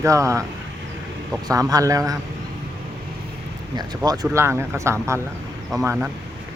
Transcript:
ก็ ตก3,000แล้วนะครับ เนี่ยเฉพาะชุดล่างเนี่ยก็3,000แล้วประมาณนั้น